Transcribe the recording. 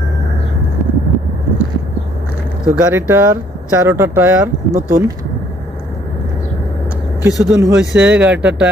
তো গাড়িটার চারোটা টায়ার নতুন, কিছুদিন হয়েছে গাড়িটার।